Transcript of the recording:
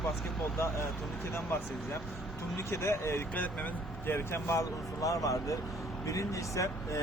Basketbolda turnikeden bahsedeceğim. Turnikede dikkat etmemiz gereken bazı unsurlar vardır. Birincisi.